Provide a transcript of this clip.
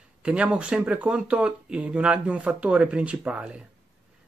Teniamo sempre conto di un fattore principale.